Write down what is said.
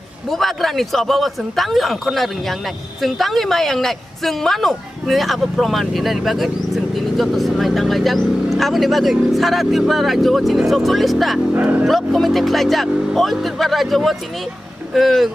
Bubagrani chobao chwng tangwi ongkhorna rwngya wngnai, chwng tangwi maya wngnai, chwng mano hinwi abo proman rinani bagwi chwng tini joto swmai tanglaijak. Aboni bagwi sara Tripura rajyo o chini 44 ta block committee khlaijak, all Tripura rajyo o chini.